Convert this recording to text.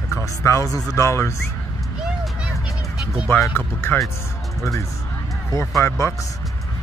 It costs thousands of dollars. Go buy a couple kites. What are these? $4 or $5?